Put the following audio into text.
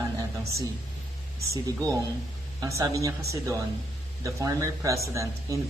Etong si Digong, ang sabi niya kasi doon, the former president.